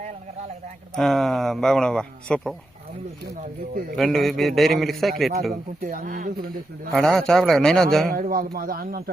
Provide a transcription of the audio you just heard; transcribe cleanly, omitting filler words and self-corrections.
బాగున్నావా? సూపర్. రెండు dairy milk చాక్లెట్లు ఆడా చేపలు నైనా.